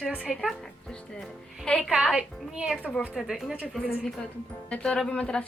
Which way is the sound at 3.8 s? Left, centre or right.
Left.